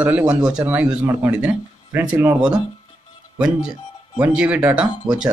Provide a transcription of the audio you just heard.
ಅದರಲ್ಲಿ ಒಂದು ವೋಚರ್ನ ಯೂಸ್ ಮಾಡ್ಕೊಂಡಿದ್ದೀನಿ. ಫ್ರೆಂಡ್ಸ್, ಇಲ್ಲಿ ನೋಡ್ಬೋದು 1 GB data voucher.